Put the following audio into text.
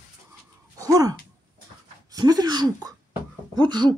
Хора, смотри, жук. Вот жук.